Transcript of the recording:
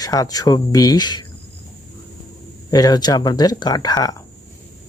720, এটা হচ্ছে আপনাদের কাঠা।